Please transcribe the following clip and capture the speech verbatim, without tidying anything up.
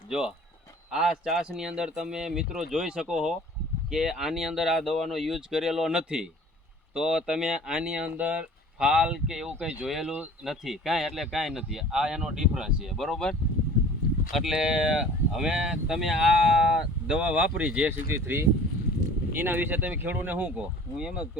જો આ ચાસની અંદર તમે મિત્રો જોઈ શકો છો કે આની અંદર આ દવાનો યુઝ કરેલો નથી, તો તમે આની અંદર ફાલ કે એવું કંઈ જોયેલું નથી, કાંઈ એટલે કાંઈ નથી. આ એનો ડિફરન્સ છે, બરોબર? એટલે હવે તમે આ દવા વાપરી જે સિક્સટી થ્રી, એના વિશે તમે ખેડૂતને શું કહો? હું એમ જ.